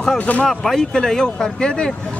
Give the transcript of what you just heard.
زما پای کله یو خرکه دی.